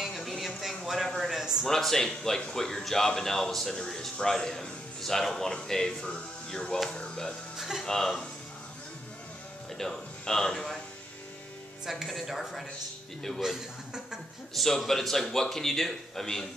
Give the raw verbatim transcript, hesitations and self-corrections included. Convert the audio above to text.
A medium thing, whatever it is. We're not saying like quit your job and now all of a sudden every day is Friday, because I don't want to pay for your welfare, but um, I don't. Um, Nor do I. 'Cause that could end our Fridays. It would. So, but it's like, what can you do? I mean,